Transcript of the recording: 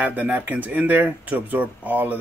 Have the napkins in there to absorb all of